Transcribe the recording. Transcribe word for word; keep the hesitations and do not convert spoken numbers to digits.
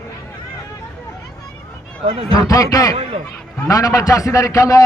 দূর থেকে নয় নম্বর জার্সিধারী খেলোয়াড়।